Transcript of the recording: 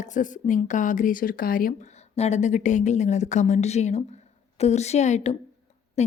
Success, നിങ്ങൾക്ക് ആഗ്രഹിച്ചൊരു കാര്യം നടന്നു കിട്ടിയെങ്കിൽ നിങ്ങളത് കമൻറ്റ് ചെയ്യണം. തീർച്ചയായിട്ടും.